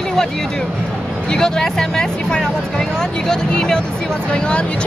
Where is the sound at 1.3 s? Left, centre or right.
Centre.